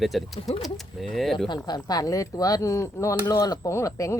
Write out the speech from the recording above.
เด้อจ้ะนี่ แม่ดู ผ่านผ่านผ่านเลย ตัวนอนรอละป๋องละแป๋ง